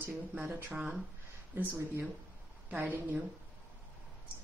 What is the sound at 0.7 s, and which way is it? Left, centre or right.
Speech, right.